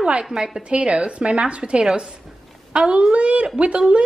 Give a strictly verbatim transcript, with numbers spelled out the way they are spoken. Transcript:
I like my potatoes, my mashed potatoes, a little with a little.